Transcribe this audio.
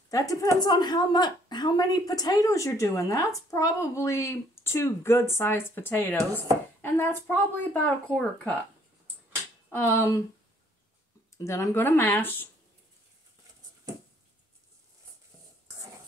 That depends on how many potatoes you're doing. That's probably 2 good-sized potatoes, and that's probably about a quarter cup. Then I'm going to mash.